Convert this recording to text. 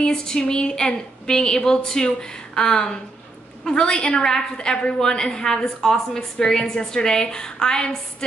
These to me and being able to really interact with everyone and have this awesome experience yesterday. I am still